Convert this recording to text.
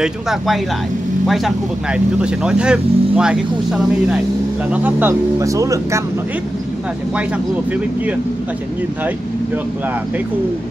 Để chúng ta quay sang khu vực này thì chúng tôi sẽ nói thêm, ngoài cái khu Sarimi này là nó thấp tầng và số lượng căn nó ít, thì chúng ta sẽ quay sang khu vực phía bên kia, chúng ta sẽ nhìn thấy được là cái khu